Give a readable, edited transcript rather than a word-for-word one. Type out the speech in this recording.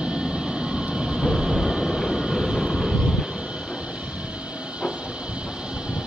(no speech)